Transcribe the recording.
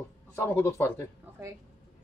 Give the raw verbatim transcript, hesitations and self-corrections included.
Samochód otwarty. Okej.